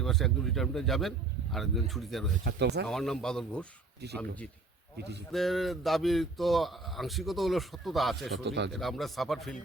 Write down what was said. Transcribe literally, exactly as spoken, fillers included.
এবার একজন রিটায়ারমেন্টে যাবেন, আর একজন ছুটিতে রয়েছে। আর তো আমার নাম বাদল ঘোষ, আমি জিটি। আমাদের দাবির তো আংশিকতা হলো সত্যতা আছে, সত্যতা আছে। এটা আমরা সাফার ফিল।